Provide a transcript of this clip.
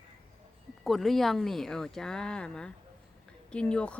กดหรือยังนี่ เออจ้ามา กินโย